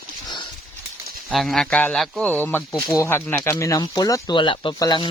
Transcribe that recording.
Ang akala ko magpupuhag na kami ng pulot, wala pa palang.